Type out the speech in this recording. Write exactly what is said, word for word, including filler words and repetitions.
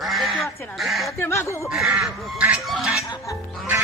দেখতে পাচ্ছে না, দেখতে পাচ্ছে না, মা গো।